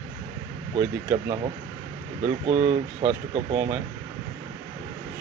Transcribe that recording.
कोई दिक्कत ना हो। बिल्कुल फर्स्ट का फॉर्म है।